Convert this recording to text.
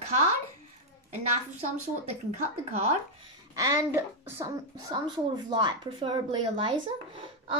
Card, a knife of some sort that can cut the card, and some sort of light, preferably a laser.